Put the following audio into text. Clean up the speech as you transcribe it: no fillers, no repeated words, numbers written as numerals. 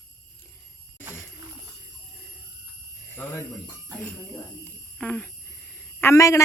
ആ അമ്മ.